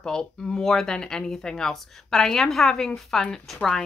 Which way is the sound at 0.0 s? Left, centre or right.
Centre.